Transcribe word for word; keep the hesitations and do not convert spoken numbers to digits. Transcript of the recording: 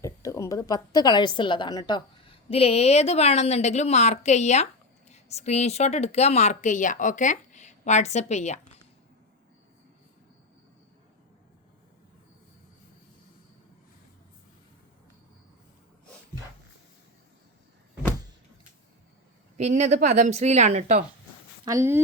എട്ട്, ഒമ്പത്, പത്ത് കളേഴ്സ് ഉള്ളതാണ് കേട്ടോ. ഇതിലേത് വേണമെന്നുണ്ടെങ്കിലും മാർക്ക് ചെയ്യുക, സ്ക്രീൻഷോട്ട് എടുക്കുക, മാർക്ക് ചെയ്യുക. ഓക്കെ, വാട്സപ്പ് ചെയ്യുക. പിന്നെ ഇത് പദംശ്രീയിലാണ് കേട്ടോ. നല്ല.